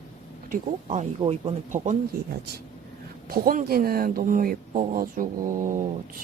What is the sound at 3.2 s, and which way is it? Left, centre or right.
Speech, right.